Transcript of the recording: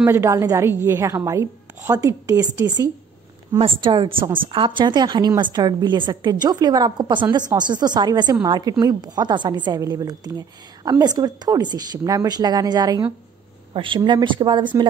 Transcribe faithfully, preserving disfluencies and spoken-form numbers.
मैं जो डालने जा रही हूँ ये है हमारी बहुत ही टेस्टी सी मस्टर्ड सॉस। आप चाहें तो हनी मस्टर्ड भी ले सकते हैं, जो फ्लेवर आपको पसंद है। सॉसेस तो सारी वैसे मार्केट में भी बहुत आसानी से अवेलेबल होती हैं। अब मैं इसके ऊपर थोड़ी सी शिमला मिर्च लगाने जा रही हूँ और शिमला मिर्च के बाद अब इसमें।